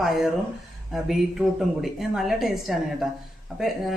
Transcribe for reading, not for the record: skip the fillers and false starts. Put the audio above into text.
പയറും ബീട്രൂട്ടും കൂടി നല്ല ടേസ്റ്റാണ് കേട്ടോ. അപ്പോൾ